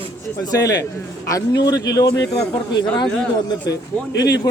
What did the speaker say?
മനസ്സിലായില്ലേ? 500 കിലോമീറ്റർ അപ്പുറത്ത് ഇഹ്റാം ചെയ്ത് വന്നിട്ട് ഇനി.